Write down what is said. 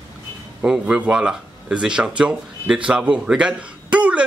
Comme vous pouvez voir là, les échantillons des travaux. Regarde, tous les